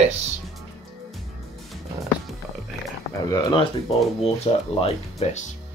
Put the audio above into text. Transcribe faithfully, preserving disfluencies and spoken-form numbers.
This. Uh, let's put that over here. There we go. A nice big bowl of water like this.